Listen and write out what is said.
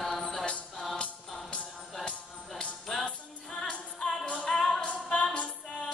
Well, sometimes I go out by myself.